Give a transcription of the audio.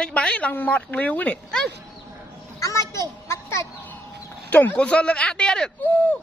បាយឡើងម៉ត់លាវនេះ អាម៉េចទេបាត់តិច ចុំកូនសិស្សលើកអាទៀត។